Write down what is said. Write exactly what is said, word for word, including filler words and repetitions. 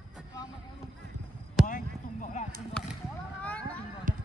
Rồi anh, Tùng gọi lại, Tùng gọi.